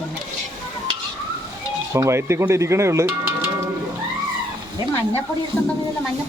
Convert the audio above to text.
അപ്പം വയറ്റിക്കൊണ്ടിരിക്കണേ ഉള്ളു. മഞ്ഞപ്പൊടി എടുത്തുണ്ടെന്നില്ല, മഞ്ഞ.